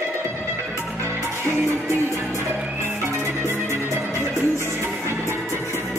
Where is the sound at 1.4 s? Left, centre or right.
Right.